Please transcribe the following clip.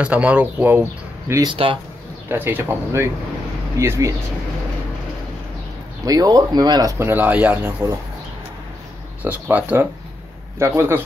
Asta maro cu au lista, uitați aici pe amândoi, ies bine. Mă, eu oricum îi mai las până la iarnă acolo să scoată. Dacă văd că